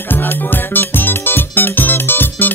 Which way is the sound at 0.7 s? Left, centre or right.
Left.